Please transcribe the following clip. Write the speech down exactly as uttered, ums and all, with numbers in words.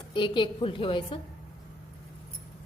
एक एक फुल ठेवायचं.